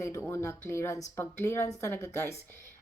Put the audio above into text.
Doon na clearance. Pag clearance talaga, guys,